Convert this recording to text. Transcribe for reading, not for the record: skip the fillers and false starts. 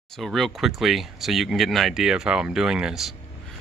So real quickly, so you can get an idea of how I'm doing this.